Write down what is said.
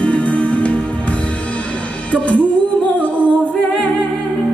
Ka phu mawlh lo ve.